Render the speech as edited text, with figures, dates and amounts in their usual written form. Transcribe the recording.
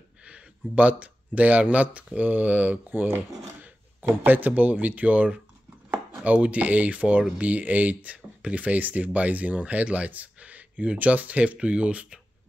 But they are not compatible with your Audi A4 B8 prefacelift Bixenon headlights. You just have to use.